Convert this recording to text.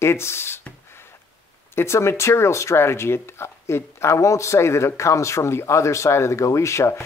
It's a material strategy. I won't say that it comes from the other side of the Goetia.